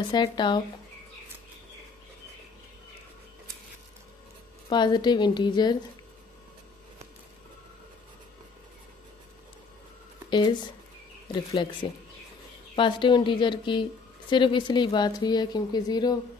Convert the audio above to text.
Set of positive integers is reflexive. Positive integer की सिर्फ इसलिए बात हुई है क्योंकि 0।